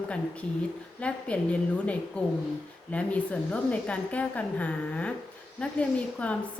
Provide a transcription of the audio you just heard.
กันคิด แลกเปลี่ยนเรียนรู้ในกลุ่ม และมีส่วนร่วมในการแก้ปัญหา นักเรียนมีความ